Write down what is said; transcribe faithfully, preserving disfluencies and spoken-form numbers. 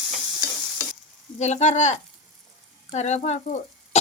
జీలకర్ర, కరివేపాకు.